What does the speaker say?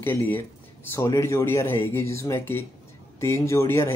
के लिए सॉलिड जोड़ियाँ रहेगी, जिसमें कि 3 जोड़ियाँ।